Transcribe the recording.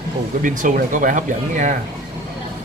Ồ, cái bingsu này có vẻ hấp dẫn nha.